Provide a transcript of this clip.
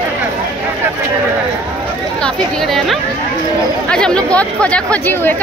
काफी भीड़ है ना। आज हम लोग बहुत खोजा खोजी हुए।